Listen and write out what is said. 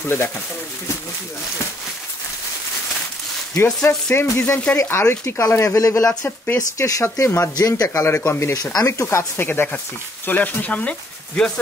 খুলে দেখান। ভিউয়ার্সরা, সেম ডিজাইনটারই আরো একটি কালার অ্যাভেলেবেল আছে, পেস্টের সাথে ম্যাজেন্টা কালারের কম্বিনেশন। আমি একটু কাছ থেকে দেখাচ্ছি, চলে আসুন সামনে। ভিউয়ার্সরা।